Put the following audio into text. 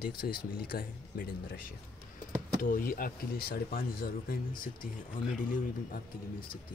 देख सकते हैं इसमें लिखा है मेड इन रशिया। तो ये आपके लिए 5,500 रुपये मिल सकती है और हमें डिलीवरी भी आपके लिए मिल सकती है।